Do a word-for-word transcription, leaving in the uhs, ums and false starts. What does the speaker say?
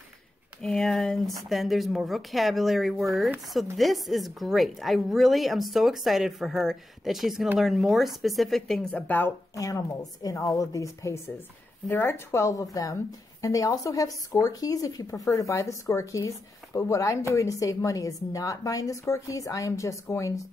And then there's more vocabulary words. So this is great. I really am so excited for her that she's gonna learn more specific things about animals in all of these paces. And there are twelve of them. And they also have score keys if you prefer to buy the score keys. But what I'm doing to save money is not buying the score keys. I am just going